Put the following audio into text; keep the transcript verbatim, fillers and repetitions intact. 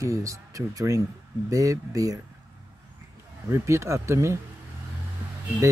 Is to drink, beber. Repeat after me.